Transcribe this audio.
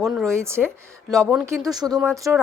রয়েছে। লবণ কিন্তু শুধুমাত্র।